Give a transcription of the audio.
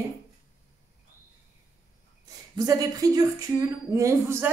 Vous avez pris du recul, ou on vous a